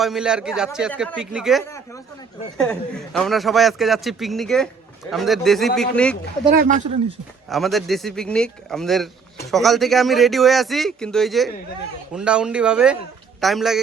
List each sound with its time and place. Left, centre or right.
0.0 s a man's voice: centre
6.5 s speech: right
7.5 s a man's voice: centre